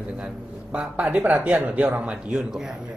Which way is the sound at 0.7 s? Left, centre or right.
Centre.